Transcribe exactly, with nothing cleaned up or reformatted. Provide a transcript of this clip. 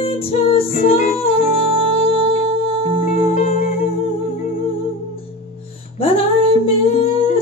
Winter song, but I miss.